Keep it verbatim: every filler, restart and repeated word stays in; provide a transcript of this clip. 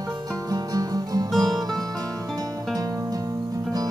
(no speech)